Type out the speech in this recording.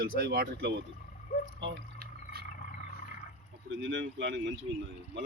తెలుసా, ఈ వాటర్ ఇట్లా పోతుంది. అవును. అప్పుడు ఇంజనీరింగ్ ప్లానింగ్ మంచిగా ఉంది. మళ్ళీ.